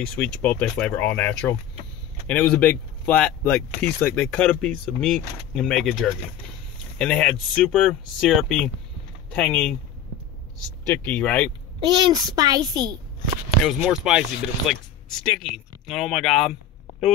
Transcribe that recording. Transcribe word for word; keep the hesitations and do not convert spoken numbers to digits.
Sweet chipotle flavor, all natural. And it was a big flat like piece, like they cut a piece of meat and make it jerky. And they had super syrupy, tangy, sticky, right? And spicy. It was more spicy, but it was like sticky. And oh my God.